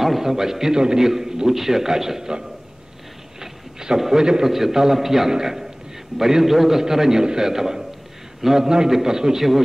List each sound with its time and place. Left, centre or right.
0.0 s a man's voice: centre
3.3 s a sound: centre
4.0 s a man's voice: right
4.5 s a man's voice: centre
8.6 s a man's voice: right